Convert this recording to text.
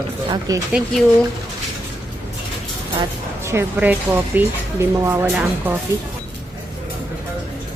Okay, thank you. At syempre, coffee. Hindi mawawala ang coffee.